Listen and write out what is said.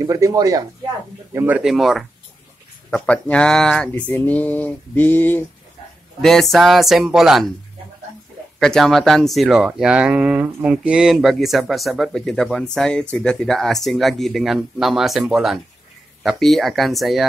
Jember Timur ya? Jember Timur. Tepatnya di sini di Desa Sempolan, Kecamatan Silo, yang mungkin bagi sahabat-sahabat pecinta bonsai sudah tidak asing lagi dengan nama Sempolan. Tapi akan saya